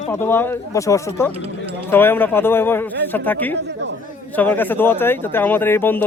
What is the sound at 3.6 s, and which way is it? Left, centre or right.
Speech, right.